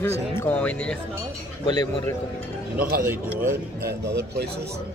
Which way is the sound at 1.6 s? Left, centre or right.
Centre.